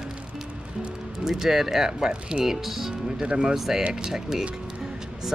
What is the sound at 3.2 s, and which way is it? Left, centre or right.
Speech, right.